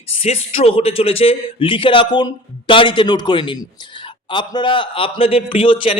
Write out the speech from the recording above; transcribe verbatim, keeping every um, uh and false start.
শ্রেষ্ঠ হতে চলেছে। লিখে রাখুন, ডায়েরিতে নোট করে নিন। আপনারা আপনাদের প্রিয় চ্যানেল।